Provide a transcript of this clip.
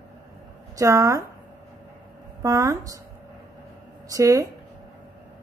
4, 5, 6।